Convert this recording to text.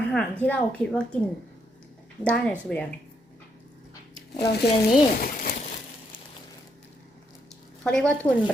อาหารที่เราคิดว่ากิน ได้ในสวีเดน ลองกินอันนี้ เขาเรียกว่าทุน